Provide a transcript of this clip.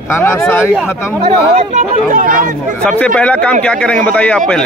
तानाशाही खत्म हुआ, अब काम होगा। सबसे पहला काम क्या करेंगे बताइए आप पहले।